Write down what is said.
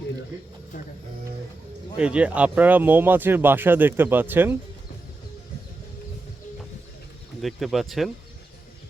এই যে আপনারা মৌমাছির বাসা দেখতে পাচ্ছেন, দেখতে পাচ্ছেন।